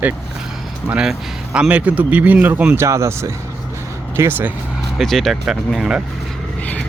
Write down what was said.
মানে আমের কিন্তু বিভিন্ন রকম জাত আছে, ঠিক আছে। এই যে এটা একটা ন্যাংড়া।